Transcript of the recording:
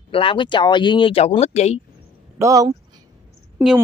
Làm cái trò gì như trò con nít vậy, đúng không? Nhưng.